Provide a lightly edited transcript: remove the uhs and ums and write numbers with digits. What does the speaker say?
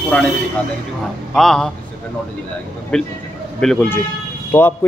पुराने भी दिखा देंगे जो हाँ हाँ हाँ इससे फिर नॉलेज हो जाएगी। बिल्कुल जी। तो आपको।